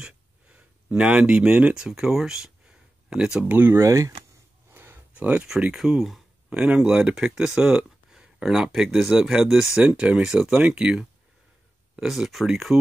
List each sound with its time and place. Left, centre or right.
0.0 s a sound: centre
1.8 s speech: centre
3.4 s speech: right
3.7 s speech: right
4.7 s a sound: right
5.1 s speech: right
5.8 s speech: centre
6.5 s speech: right
12.0 s speech: centre